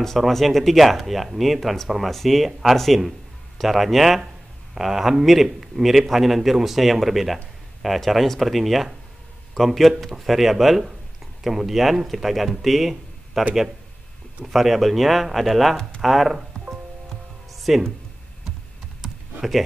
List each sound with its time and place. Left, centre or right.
0.0 s a man's voice: centre
14.4 s a man's voice: centre
17.6 s music: centre
18.9 s computer keyboard: centre